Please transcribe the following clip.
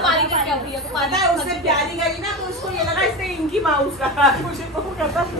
पानी करके आओ भैया को, पानी। पता है उसने प्यारी करी ना तो उसको ये लगा इसने इनकी माउस करा, मुझे तो खत्म।